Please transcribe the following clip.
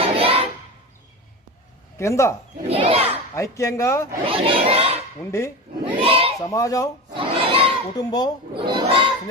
క్రింద ఐక్యంగా ఉండి సమాజం, కుటుంబం.